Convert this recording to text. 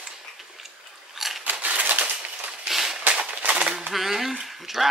Dry.